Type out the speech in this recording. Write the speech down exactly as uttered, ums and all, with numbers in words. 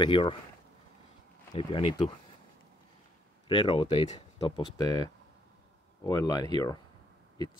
Here, maybe I need to re-rotate top of the oil line here. It's